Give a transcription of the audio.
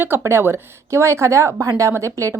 कपड्यावर किंवा एखाद्या भांड्यामध्ये प्लेट.